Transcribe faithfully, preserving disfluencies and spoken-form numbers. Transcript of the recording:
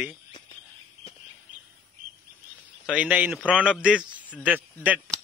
So in the in front of this, this that.